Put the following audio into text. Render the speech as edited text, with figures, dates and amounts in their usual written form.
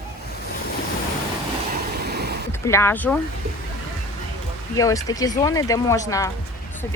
Тут пляжу є ось такі зони, де можна собі.